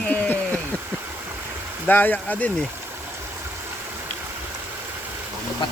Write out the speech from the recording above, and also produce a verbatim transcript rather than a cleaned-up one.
Daya ka din eh.